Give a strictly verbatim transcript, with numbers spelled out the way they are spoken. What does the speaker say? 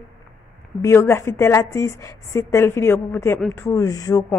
Biyografi tèl atis, se tèl videyo pou pote, m toujou.